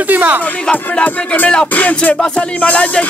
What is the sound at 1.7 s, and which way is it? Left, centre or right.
Music, left.